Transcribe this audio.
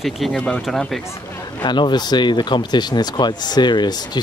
Thinking about Olympics. And obviously the competition is quite serious. Do you